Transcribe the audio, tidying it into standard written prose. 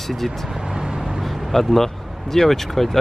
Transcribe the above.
Сидит одна девочка.